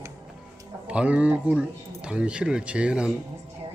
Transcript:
발굴 당시를 재현한.